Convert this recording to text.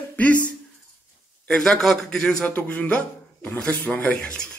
Biz evden kalkıp gecenin saat 9'unda domates sulamaya geldik.